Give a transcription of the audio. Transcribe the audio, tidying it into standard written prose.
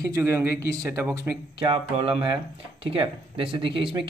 चुके होंगे कि सेटअप बॉक्स में क्या प्रॉब्लम है, ठीक है। जैसे देखिए इसमें।